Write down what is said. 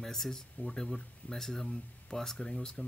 Message, whatever message हम पास करेंगे उसके।